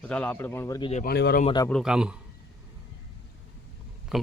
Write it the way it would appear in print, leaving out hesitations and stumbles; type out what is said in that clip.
તો ચાલો આપણે પણ વર્ગી જાય પાણી વારવા માટે આપણું કામ.